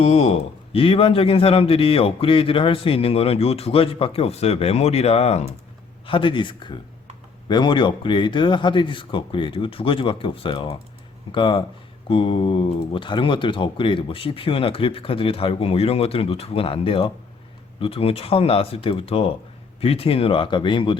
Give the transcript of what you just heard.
일반적인 사람들이 업그레이드를 할 수 있는 거는 요 두 가지밖에 없어요. 메모리랑 하드디스크. 메모리 업그레이드, 하드디스크 업그레이드, 이 두 가지밖에 없어요. 그러니까 뭐 다른 것들을 더 업그레이드, 뭐 CPU나 그래픽카드를 달고 뭐 이런 것들은 노트북은 안 돼요. 노트북은 처음 나왔을 때부터 빌트인으로 아까 메인보드.